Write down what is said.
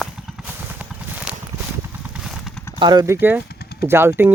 আর ওদিকে জালটিং।